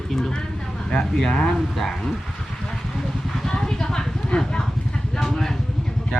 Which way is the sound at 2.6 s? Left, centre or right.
Centre.